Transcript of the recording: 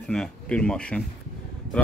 Bir maşın.